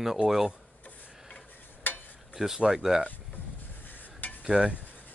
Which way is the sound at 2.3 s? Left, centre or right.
Centre.